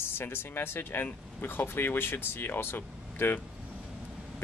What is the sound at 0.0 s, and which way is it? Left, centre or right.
Speech, left.